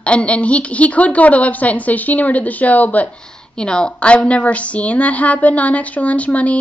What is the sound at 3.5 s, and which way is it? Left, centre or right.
Speech, centre.